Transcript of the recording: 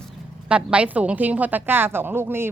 ตัดใบสูงทิ้งเพราะตะกร้าสองลูกนี่